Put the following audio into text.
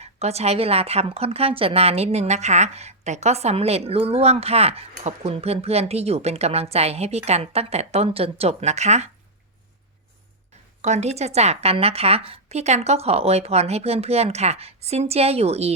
ก็ใช้เวลาทำค่อนข้างจะนานนิดนึงนะคะ แต่ก็สำเร็จลุล่วงค่ะ ขอบคุณเพื่อนๆที่อยู่เป็นกำลังใจให้พี่กันตั้งแต่ต้นจนจบนะคะ ก่อนที่จะจากกันนะคะ พี่กันก็ขออวยพรให้เพื่อนๆค่ะ ซินเจียอยู่อี